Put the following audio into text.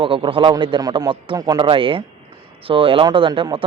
ఒక గృహలా ఉండిద్ది అనమాట. మొత్తం కొండరాయి. సో ఎలా ఉంటుందంటే మొత్తం.